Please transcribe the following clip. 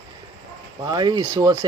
ไปสวดเส